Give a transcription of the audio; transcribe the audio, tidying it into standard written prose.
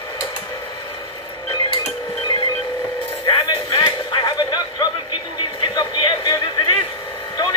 Damn it, Max! I have enough trouble keeping these kids off the airfield as it is. Don't